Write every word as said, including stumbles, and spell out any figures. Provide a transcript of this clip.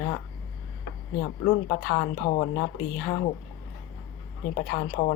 นะ เนี่ยรุ่นประธานพรนะปีห้าหก นี่ประธานพร